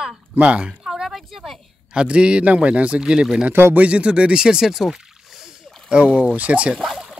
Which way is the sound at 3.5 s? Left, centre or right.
Right.